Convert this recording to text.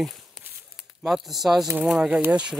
About the size of the one I got yesterday.